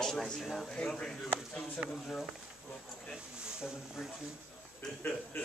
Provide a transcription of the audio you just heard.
Nicer now. 870 732.